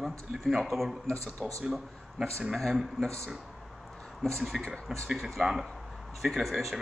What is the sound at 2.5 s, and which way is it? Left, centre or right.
Speech, centre.